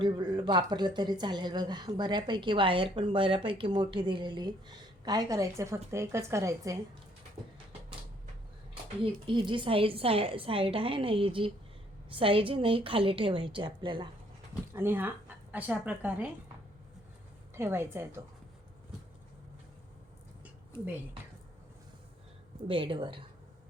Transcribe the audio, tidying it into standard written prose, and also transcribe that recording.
वापरलं तरी चालेल. बघा, बऱ्यापैकी वायर पण बऱ्यापैकी मोठी दिलेली. काय करायचं, फक्त एकच करायचं आहे. ही जी साईड आहे ना, ही जी साईज आहे ना, ही खाली ठेवायची आपल्याला आणि हा अशा प्रकारे ठेवायचा आहे तो बेल्ट बेडवर.